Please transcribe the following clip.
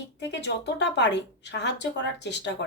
থেকে যতটা পারে সাহায্য করার চেষ্টা করে।